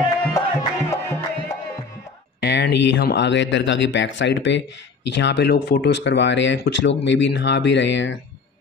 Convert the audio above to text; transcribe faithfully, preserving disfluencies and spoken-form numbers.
And ये हम आ गए दरगाह की बैक साइड पे। यहाँ पे लोग फ़ोटोज़ करवा रहे हैं, कुछ लोग मे बी नहा भी रहे हैं।